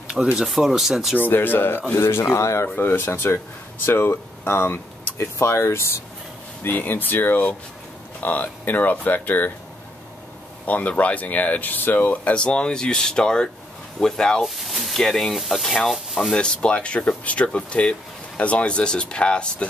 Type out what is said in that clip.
Oh, there's a photosensor over there. There's an IR photosensor. So it fires the INT0 interrupt vector on the rising edge. So as long as you start without getting a count on this black strip of tape, as long as this is past